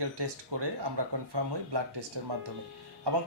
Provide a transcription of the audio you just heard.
Test করে আমরা confirm হই ব্লাড টেস্টের মাধ্যমে। এবং